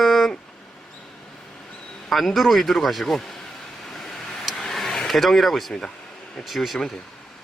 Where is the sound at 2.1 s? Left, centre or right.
Centre.